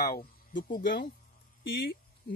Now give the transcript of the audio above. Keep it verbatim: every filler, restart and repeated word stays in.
Do pulgão e